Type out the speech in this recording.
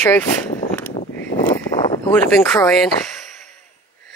Truth. I would have been crying.